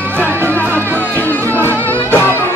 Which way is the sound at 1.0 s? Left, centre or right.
Left.